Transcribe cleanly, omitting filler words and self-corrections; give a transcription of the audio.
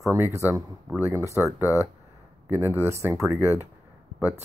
for me, because I'm really going to start getting into this thing pretty good. But